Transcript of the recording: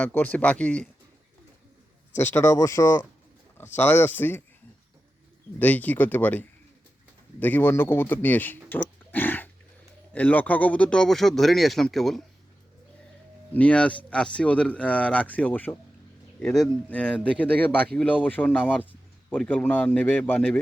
করছি, বাকি চেষ্টাটা অবশ্য চালাই যাচ্ছি, দেখি কী করতে পারি। দেখি অন্য কবুতর নিয়ে আসি। এই লক্ষা কবুতরটা অবশ্য ধরে নিয়ে আসলাম, কেবল নিয়ে আসছি, ওদের রাখছি অবশ্য। এদের দেখে দেখে বাকিগুলো অবশ্য নামার পরিকল্পনা নেবে বা নেবে।